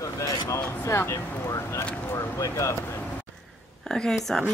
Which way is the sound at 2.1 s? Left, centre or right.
Left.